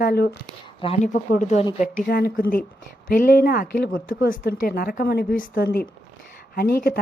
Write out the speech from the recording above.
రానివ్వకూడదు అని గట్టిగా అనుకుంది. పెళ్ళైనా అఖిల్ గుర్తుకు వస్తుంటే నరకం అనిపిస్తోంది. అనేక.